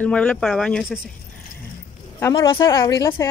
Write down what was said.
El mueble para baño es ese. Amor, ¿vas a abrir la